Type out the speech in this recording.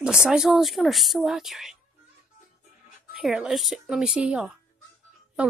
The sights on this gun are so accurate. Here, let me see y'all.